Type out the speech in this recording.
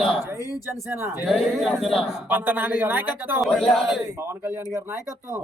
జై జనసేన. పంతనాని నాయకత్వం. పవన్ కళ్యాణ్ గారి నాయకత్వం.